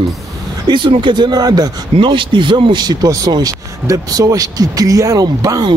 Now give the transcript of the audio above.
Isso não quer dizer nada. Nós tivemos situações de pessoas que criaram bancos.